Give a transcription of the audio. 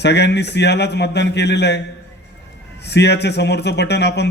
सगळ्यांनी सिंहालाच मतदान केलेलं आहे. सिंहाच्या समोरचं बटन आपण.